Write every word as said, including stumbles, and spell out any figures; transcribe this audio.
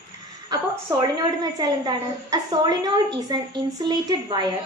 അപ്പോൾ സോളിനോയിഡ് എന്ന് വെച്ചാൽ എന്താണ്? A solenoid is an insulated wire.